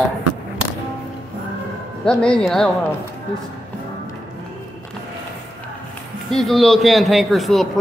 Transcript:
That minion, I don't know. He's a little cantankerous little